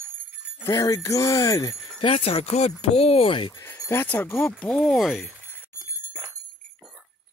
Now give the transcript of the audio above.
Very good. That's a good boy. That's a good boy.